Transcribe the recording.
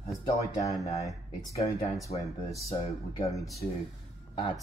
Has died down now. It's going down to embers, so we're going to add